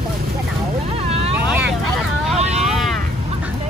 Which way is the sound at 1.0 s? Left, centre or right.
Centre.